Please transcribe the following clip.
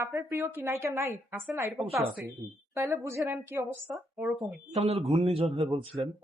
আপনার প্রিয় কি নায়িকা নাই? আছে না? এরকম তো আছে। তাইলে বুঝে নেন কি অবস্থা, ওরকমই। কেমন যেন ঘূর্ণিঝড় হয়ে বলছিলেন।